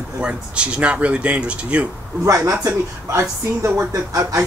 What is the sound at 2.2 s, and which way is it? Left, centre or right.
A man's voice, right.